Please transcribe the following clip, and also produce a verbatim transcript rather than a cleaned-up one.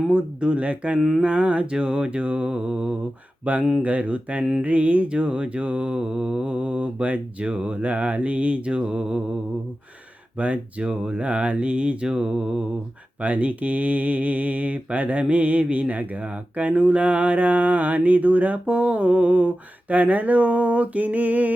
ముద్దుల కన్నా జోజో, బంగారు తండ్రి జోజో, బజ్జో లాలీ జో, బజ్జో లాలీ జో. పలికే పదమే వినగా కనులారా నిదురపో, తనలోకినే.